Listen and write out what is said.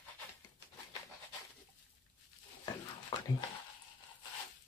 これ。